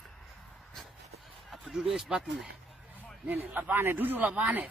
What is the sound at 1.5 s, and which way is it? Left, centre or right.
Speech, centre.